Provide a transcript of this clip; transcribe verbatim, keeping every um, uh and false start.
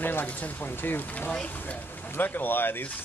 In like a ten point two. I'm not gonna lie, these.